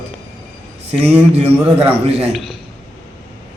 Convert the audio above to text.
চিনি 2 নম্বর গ্রাম পুলিশ আঁই।